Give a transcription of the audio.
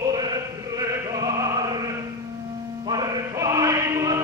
Pregar, far.